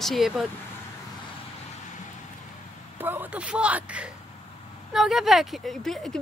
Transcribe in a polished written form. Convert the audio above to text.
Here, but bro, what the fuck? No, get back here.